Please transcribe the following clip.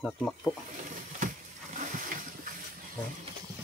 Na tumakbo. Ayan.